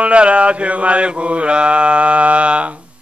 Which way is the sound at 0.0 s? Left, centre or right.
Right.